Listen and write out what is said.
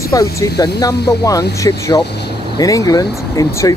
Voted the number one chip shop in England in